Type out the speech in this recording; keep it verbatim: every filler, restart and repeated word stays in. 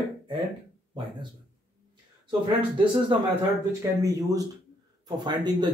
and minus one. So friends, this is the method which can be used for finding the